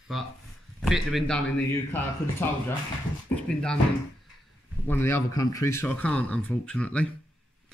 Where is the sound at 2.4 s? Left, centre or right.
Centre.